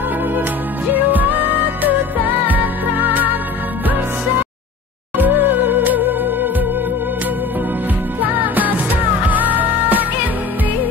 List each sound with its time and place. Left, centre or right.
0.9 s music: right
5.1 s music: right
8.2 s music: right